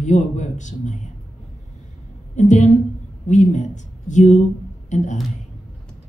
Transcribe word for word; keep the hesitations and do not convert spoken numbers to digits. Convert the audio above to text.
Your work, Soumaya. And then we met, you and I.